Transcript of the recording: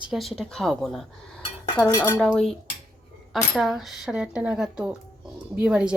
আজকে আর সেটা খাওয়াবো না, কারণ আমরা ওই 8টা 8:30 নাগাদ তো বিয়েবাড়ি।